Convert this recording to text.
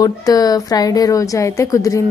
4th Friday రోజు అయితే కుదిరింది.